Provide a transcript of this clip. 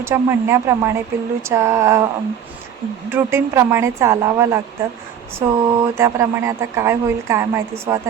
म्हणण्याप्रमाणे, पिल्लूच्या रुटीनप्रमाणे चालावं लागतं. सो त्याप्रमाणे आता काय होईल काय माहिती. सो आता.